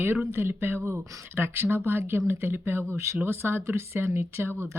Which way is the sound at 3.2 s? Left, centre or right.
Right.